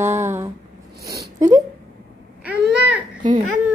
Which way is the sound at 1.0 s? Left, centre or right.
Right.